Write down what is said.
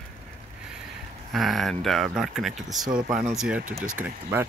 And I've not connected the solar panels yet, to just connect the battery.